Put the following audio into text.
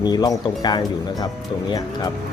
มีร่องตรงกลางอยู่นะครับ ตรงนี้ครับ